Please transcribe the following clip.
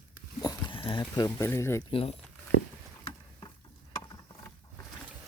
หาเพิ่มไปเรื่อยๆพี่น้อง